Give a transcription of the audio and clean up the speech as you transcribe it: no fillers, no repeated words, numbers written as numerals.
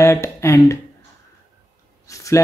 And flat.